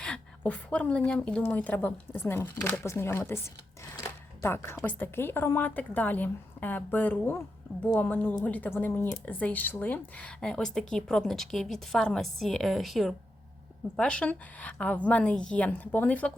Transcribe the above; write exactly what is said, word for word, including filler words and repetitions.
оформленням, і думаю, треба з ним буде познайомитись. Так, ось такий ароматик. Далі беру, бо минулого літа вони мені зайшли. Ось такі пробнички від Farmasi Her Passion. А в мене є повний флакон.